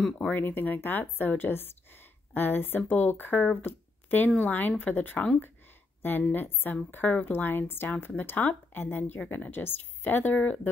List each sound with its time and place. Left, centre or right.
0.3 s speech: left
3.6 s a sound: left
4.3 s speech: left